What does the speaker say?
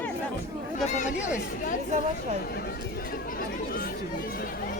Я помолилась? Не заважайте.